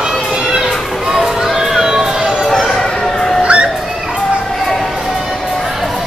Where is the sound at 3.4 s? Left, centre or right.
Right.